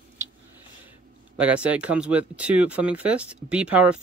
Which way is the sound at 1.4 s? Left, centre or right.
Centre.